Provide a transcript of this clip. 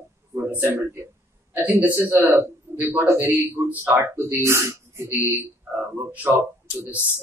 Who are assembled here. I think this is we've got a very good start to the workshop, to this.